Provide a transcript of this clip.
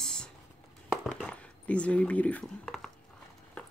This is very beautiful.